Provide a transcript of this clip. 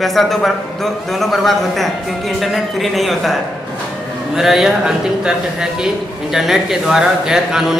पैसा दोनों बर्बाद होते हैं, क्योंकि इंटरनेट फ्री नहीं होता है। मेरा यह अंतिम तर्क है कि इंटरनेट के द्वारा गैर कानूनी।